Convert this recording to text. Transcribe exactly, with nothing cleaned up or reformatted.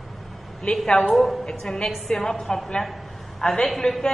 L'E C A O est un excellent tremplin avec lequel